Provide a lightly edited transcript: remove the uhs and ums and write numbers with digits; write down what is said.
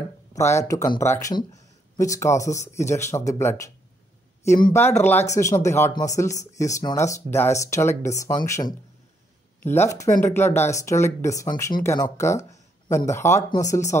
Prior to contraction, which causes ejection of the blood. Impaired relaxation of the heart muscles is known as diastolic dysfunction. Left ventricular diastolic dysfunction can occur when the heart muscles are